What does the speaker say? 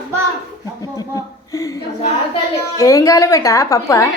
ఏం కావాలి బేటా? పప్ప?